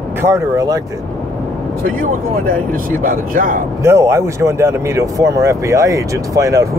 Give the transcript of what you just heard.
Carter elected. So you were going down here to see about a job? No, I was going down to meet a former FBI agent to find out who